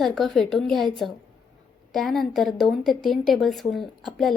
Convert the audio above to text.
सारखं फेटून घ्यायचं. त्यानंतर 2 ते 3 टेबलस्पून आपल्याला.